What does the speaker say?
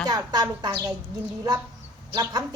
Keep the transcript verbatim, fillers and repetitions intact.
เจ้าตาลูกตาลก็ยินดีรับรับคำ